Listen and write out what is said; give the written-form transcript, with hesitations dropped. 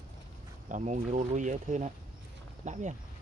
ដល់ម៉ោងរលុយឯធ្វើណាដាក់វា។